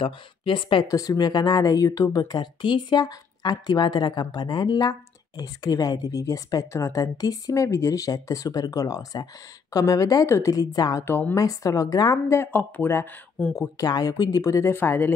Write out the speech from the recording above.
Vi aspetto sul mio canale YouTube Cartisia, attivate la campanella e iscrivetevi, vi aspettano tantissime videoricette super golose. Come vedete ho utilizzato un mestolo grande oppure un cucchiaio, quindi potete fare delle